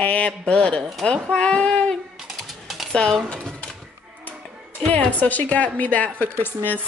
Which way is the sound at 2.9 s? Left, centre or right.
Centre.